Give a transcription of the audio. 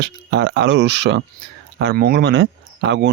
আর আলোর উৎস, আর মঙ্গল মানে আগুন।